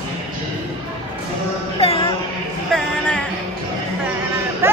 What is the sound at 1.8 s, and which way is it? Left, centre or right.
Music, centre.